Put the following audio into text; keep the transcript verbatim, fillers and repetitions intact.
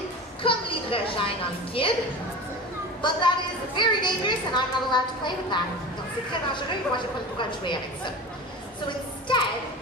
Comme l'hydrogène en liquide. But that is very dangerous and I'm not allowed to play with that. Donc c'est très dangereux et moi j'ai pas le droit de jouer avec ça. So instead,